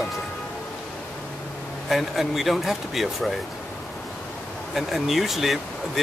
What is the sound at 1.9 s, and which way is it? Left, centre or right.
Speech, centre.